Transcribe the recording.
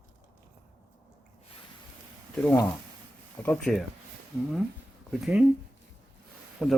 띠롱아, 아깝지? 응? 그치? 혼자.